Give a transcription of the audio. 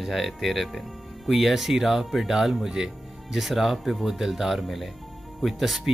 जाए तेरे बिन। कोई ऐसी राह पे डाल मुझे जिस राह पे वो दिलदार मिले। कोई तस्बीह।